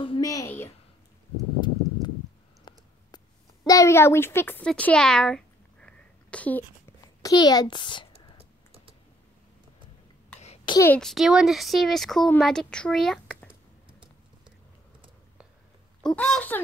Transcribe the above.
Me. There we go, we fixed the chair. Kids. Kids, do you want to see this cool magic trick? Oops. Awesome.